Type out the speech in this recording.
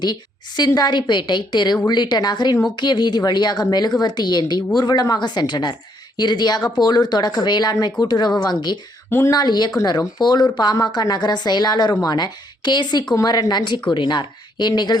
சிந்தாரிப்பேட்டை தெரு உள்ளிட்ட நகரின் முக்கிய வீதி வழியாக மெழுகுவர்த்தி ஏந்தி ஊர்வலமாக சென்றனர். இறுதியாக போலூர் தொடக்க வேளாண்மை கூட்டுறவு வங்கி முன்னாள் இயக்குநரும் போலூர் பாமக நகர செயலாளருமான KC Kumaran நன்றி கூறினார். இந்நிகழ்வில்.